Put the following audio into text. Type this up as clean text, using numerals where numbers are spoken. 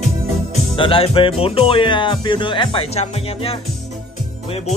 Đợt này về 4 đôi Pioneer F700 anh em nhé. Về 4.